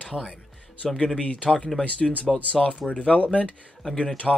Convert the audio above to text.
time. So I'm going to be talking to my students about software development. I'm going to talk